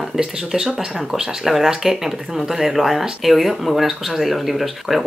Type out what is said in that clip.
De este suceso pasarán cosas. La verdad es que me apetece un montón leerlo. Además, he oído muy buenas cosas de los libros, con lo